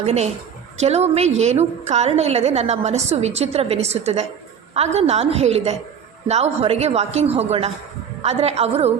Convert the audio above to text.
ಮಗನೇ, ಕೆಲವೊಮ್ಮೆ ಏನೂ ಕಾರಣ ಇಲ್ಲದೆ ನನ್ನ ಮನಸ್ಸು ವಿಚಿತ್ರವೆನಿಸುತ್ತದೆ. ಆಗ ನಾನು ಹೇಳಿದೆ, ನಾವು ಹೊರಗೆ ವಾಕಿಂಗ್ ಹೋಗೋಣ. ಆದರೆ ಅವರು.